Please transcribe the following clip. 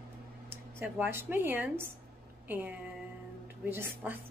So I've washed my hands and we just lost